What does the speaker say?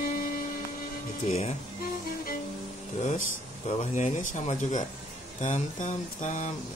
Itu ya. Terus bawahnya ini sama juga. Tam tam tam.